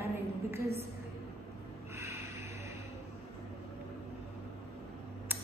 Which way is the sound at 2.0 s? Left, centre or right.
Centre.